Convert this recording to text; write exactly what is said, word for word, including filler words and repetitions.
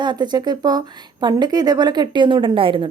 ആത്തച്ചക്ക ഇപ്പോൾ പണ്ടൊക്കെ ഇതേപോലെ കെട്ടിയൊന്നും ഇടണ്ടായിരുന്നു.